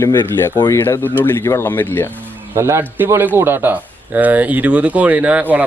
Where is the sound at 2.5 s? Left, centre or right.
Right.